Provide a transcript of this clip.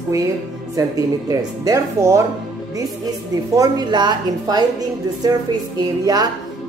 Square centimeters. Therefore, this is the formula in finding the surface area.